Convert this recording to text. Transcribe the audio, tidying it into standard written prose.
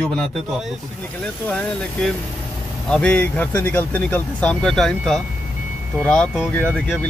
बनाते हैं तो आप लोग को निकले तो हैं, लेकिन अभी घर से निकलते निकलते शाम का टाइम था तो रात हो गया। देखिए अभी।